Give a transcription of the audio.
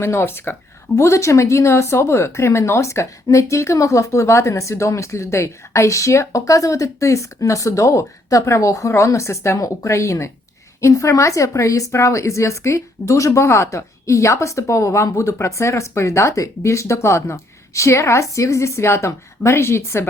Кременовська. Будучи медійною особою, Кременовська не тільки могла впливати на свідомість людей, а й ще оказувати тиск на судову та правоохоронну систему України. Інформація про її справи і зв'язки дуже багато, і я поступово вам буду про це розповідати більш докладно. Ще раз всіх зі святом, бережіть себе.